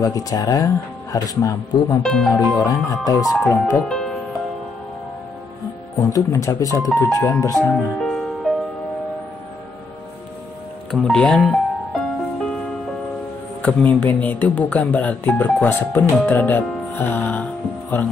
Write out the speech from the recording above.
Berbagai cara harus mampu mempengaruhi orang atau sekelompok untuk mencapai satu tujuan bersama. Kemudian kepemimpinan itu bukan berarti berkuasa penuh terhadap orang.